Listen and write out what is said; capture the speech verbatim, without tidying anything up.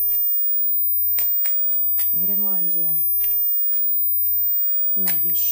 Гренландія. Навіщо?